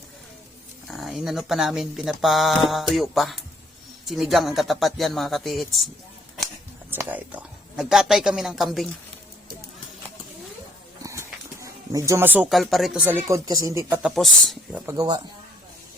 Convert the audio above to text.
Inano pa namin, pinapatuyo pa. Sinigang ang katapat yan, mga ka-TH. At saka ito. Nagkatay kami ng kambing. Medyo masukal pa rito sa likod kasi hindi pa tapos pagawa.